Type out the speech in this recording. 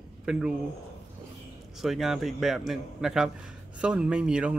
เป็นรู สวยงามไปอีกแบบหนึ่งนะครับ ส้นไม่มีร่อง